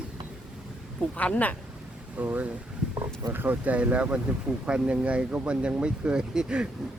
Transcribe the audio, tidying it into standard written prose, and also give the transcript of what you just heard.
ผูกพันน่ะ โอ้ย มันเข้าใจแล้วมันจะผูกพันยังไงก็มันยังไม่เคย